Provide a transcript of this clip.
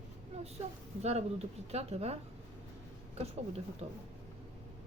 Ну все, зараз буду доплітати верх. Кашпо буде готово.